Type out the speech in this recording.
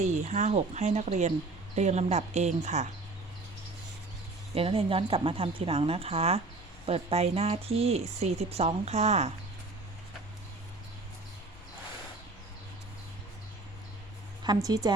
4 5 6 ให้นักเรียนเรียงลำดับเองค่ะ เดี๋ยวนักเรียนย้อนกลับมาทำทีหลังนะคะ เปิดไปหน้าที่ 42 ค่ะ คำชี้แจ